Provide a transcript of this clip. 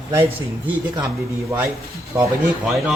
ในสิ่งที่ที่ทำดีๆไว้ ต่อไปนี้ขอให้น้อง